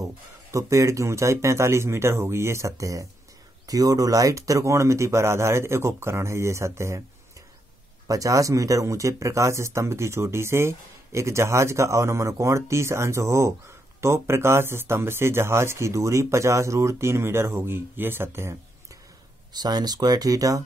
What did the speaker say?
तो पेड़ की ऊंचाई 45 मीटर होगी, ये सत्य है। थियोडोलाइट त्रिकोणमिति पर आधारित एक उपकरण है, ये सत्य है। 50 मीटर ऊंचे प्रकाश स्तंभ की चोटी से एक जहाज का अवनमन कोण 30 अंश हो तो प्रकाश स्तंभ से जहाज की दूरी 50√3 मीटर होगी, ये सत्य है। Sine square theta.